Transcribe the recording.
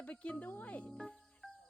ไปกินด้วย